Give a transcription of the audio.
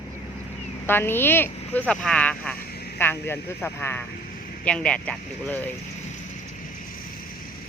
ตอนนี้พฤษภาค่ะ กลางเดือนพฤษภา ยังแดดจัดอยู่เลย